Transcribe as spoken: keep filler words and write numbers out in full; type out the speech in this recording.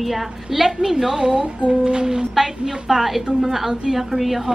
Let me know kung type nyo pa itong mga Althea Korea.